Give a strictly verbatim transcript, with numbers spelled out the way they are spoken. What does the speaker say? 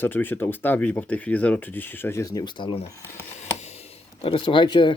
Oczywiście to ustawić, bo w tej chwili zero trzydzieści sześć jest nieustalone. Także słuchajcie,